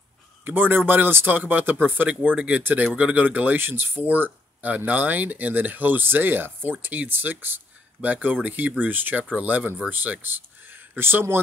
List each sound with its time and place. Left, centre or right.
0.5 s speech: right